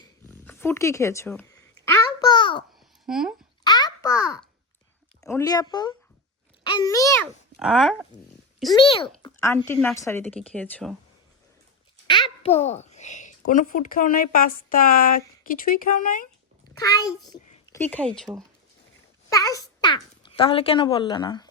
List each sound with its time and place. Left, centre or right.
0.0 s a sound: centre
3.1 s speech: centre
3.6 s a sound: centre
5.2 s a woman's voice: centre
12.4 s a child's voice: centre
16.7 s a child's voice: centre